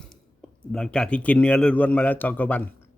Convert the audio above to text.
หลังจากที่กินเนื้อล้วนๆมาแล้วตอนกลางวัน